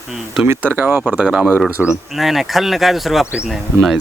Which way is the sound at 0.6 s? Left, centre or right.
Right.